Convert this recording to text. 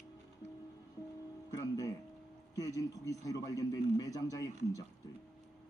그런데 깨진 토기 사이로 발견된 매장자의 흔적들.